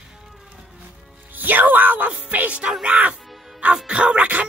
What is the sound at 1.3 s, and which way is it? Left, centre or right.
Music, right.